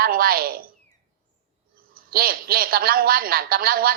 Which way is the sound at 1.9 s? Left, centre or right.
Right.